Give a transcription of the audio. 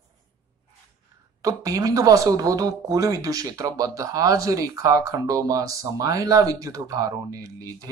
તો પી બિંદુ પાસે ઉદ્ભવતું કુલ વિદ્યુત ક્ષેત્ર બધા જ રેખાખંડોમાં સમાયેલા વિદ્યુત ભારોને લીધે.